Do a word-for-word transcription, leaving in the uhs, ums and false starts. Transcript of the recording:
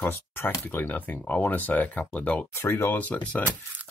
Cost practically nothing. I want to say a couple of dollars, three dollars, let's say.